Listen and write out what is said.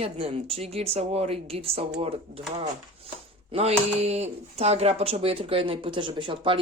Jednym, czyli Gears of War i Gears of War 2. No i ta gra potrzebuje tylko jednej płyty, żeby się odpalić.